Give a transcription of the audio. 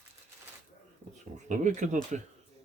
Це можна викинути.